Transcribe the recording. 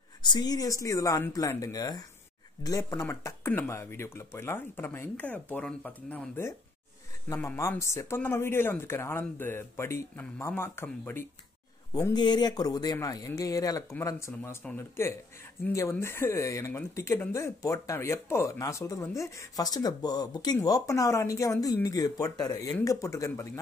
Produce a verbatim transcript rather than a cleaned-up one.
Seriously இதெல்லாம் அன்பிளான்டுங்க. Delay பண்ணாமல் டக்குன்னு நம்ம வீடியோக்குள்ளே போயிடலாம். இப்போ நம்ம எங்கே போகிறோம்னு பார்த்தீங்கன்னா வந்து நம்ம மாம்ஸ் எப்போ நம்ம வீடியோவில் வந்திருக்காரு ஆனந்த் படி, நம்ம மாமா கம் படி. உங்கள் ஏரியாவுக்கு ஒரு உதயம்னா எங்கள் ஏரியாவில் குமரன் சினிமாஸ்னு ஒன்று இருக்குது. இங்கே வந்து எனக்கு வந்து டிக்கெட் வந்து போட்டேன். எப்போ நான் சொல்கிறது வந்து ஃபஸ்ட்டு இந்த புக்கிங் ஓப்பன் ஆகிற அன்றைக்கே வந்து இன்றைக்கி போட்டார். எங்கே போட்டிருக்கேன்னு பார்த்தீங்கன்னா.